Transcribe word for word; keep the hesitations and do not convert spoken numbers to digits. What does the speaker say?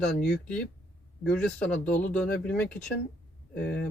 Yükleyip Gürcistan'a dolu dönebilmek için e,